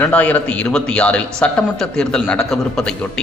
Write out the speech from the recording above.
2026 சட்டமன்ற தேர்தல் நடக்கவிருப்பதையொட்டி.